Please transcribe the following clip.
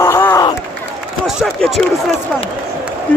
Aha! Taşak geçiyoruz resmen.